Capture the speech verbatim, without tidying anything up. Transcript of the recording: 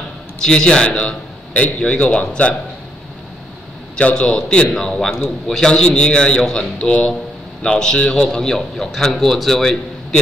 接下来呢，哎，有一个网站叫做电脑玩物，我相信你应该有很多老师或朋友有看过这位。